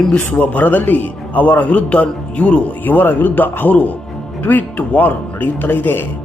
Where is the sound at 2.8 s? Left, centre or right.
Left.